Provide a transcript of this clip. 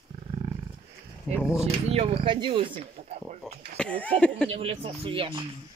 Я через нее выходила себе такая, попу мне в лицо суешь.